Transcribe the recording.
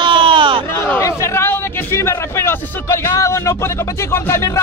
Encerrado de qué sirve, rapero, si soy colgado, no puede competir contra mi rap.